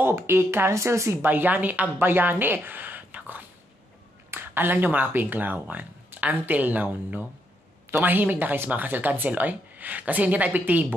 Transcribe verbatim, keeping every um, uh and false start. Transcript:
I-cancel si Bayani Agbayani. Nako. Alam nyo mga Pinklawan, until now, no? Tumahimik na kayo sa mga cancel-cancel, oy. Kasi hindi na epektibo.